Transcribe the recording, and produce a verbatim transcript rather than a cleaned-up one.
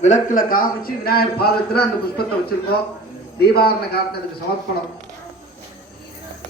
விளக்குல காமிச்சு விநாயகர் பாதத்துல அந்த புஷ்பத்தை வச்சிருக்கோம். தீபாரண காட்டினதுக்கு சமர்ப்பணம்.